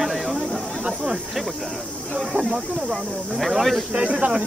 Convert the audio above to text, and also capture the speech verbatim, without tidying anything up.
あ、そうなんです。結構来たな。巻くのがあの、期待してたのに。